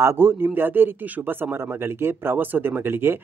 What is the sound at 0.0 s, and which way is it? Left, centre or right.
A man's voice, right.